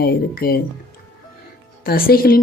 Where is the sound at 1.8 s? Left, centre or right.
Left.